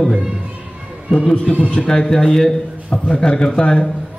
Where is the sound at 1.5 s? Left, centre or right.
Left.